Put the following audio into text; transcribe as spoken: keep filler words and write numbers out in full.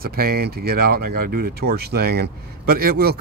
It's a pain to get out, and I gotta do the torch thing, and but it will.